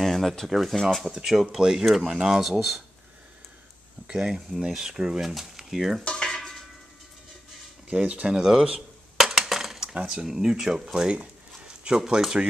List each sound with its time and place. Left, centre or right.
0.0 s speech: centre
4.1 s speech: centre
6.0 s stir: centre
7.9 s speech: right
8.3 s speech: centre
9.1 s a sound: centre
10.0 s speech: centre
11.1 s a sound: right